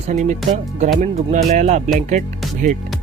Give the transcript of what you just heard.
दिवसानिमित्त ग्रामीण रुग्णालयाला ब्लँकेट भेट.